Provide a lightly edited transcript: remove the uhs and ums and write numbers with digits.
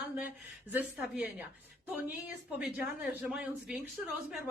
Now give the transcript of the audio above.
Zestawienia. To nie jest powiedziane, że mając większy rozmiar,